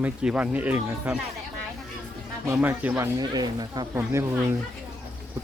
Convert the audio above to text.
ไม่กี่วันนี้เองนะครับ เมื่อไม่กี่วันนี้เองนะครับ ผมนี่คือ